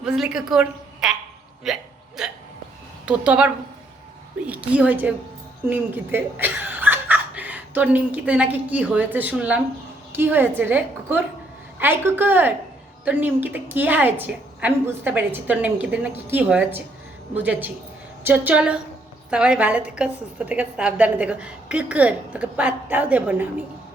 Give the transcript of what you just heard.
বুঝলি কুকুর? তোর তো আবার কি হয়েছে নিমকিতে? তোর নিমকিতে নাকি কি হয়েছে শুনলাম। কি হয়েছে রে কুকুর? এই কুকুর, তোর নিমকিতে কি হয়েছে? আমি বুঝতে পেরেছি তোর নিমকিতে নাকি কি হয়েছে, বুঝেছি। চলো সবাই ভালো থেকো, সুস্থ থেকো, সাবধানে থেকো। কুকুর, তোকে পাত্তাও দেবো না আমি।